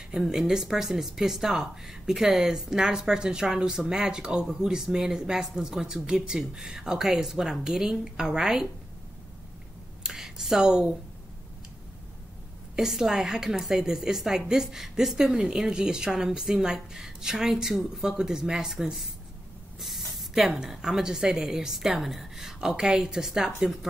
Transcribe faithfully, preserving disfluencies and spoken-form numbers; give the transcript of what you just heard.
And, and this person is pissed off because now this person is trying to do some magic over who this man is masculine is going to give to. Okay, is what I'm getting. All right. So it's like, how can I say this? It's like this, this feminine energy is trying to seem like trying to fuck with this masculine stamina. I'm gonna just say that, their stamina, okay, to stop them from.